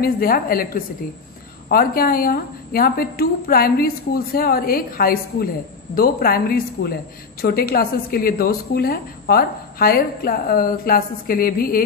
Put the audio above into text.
Means they have electricity. और क्या है यहाँ? यहाँ पे 2 प्राइमरी स्कूल्स है और एक हाई स्कूल है। 2 प्राइमरी स्कूल है, छोटे क्लासेस के लिए 2 स्कूल है और हायर क्लासेस के लिए भी एक।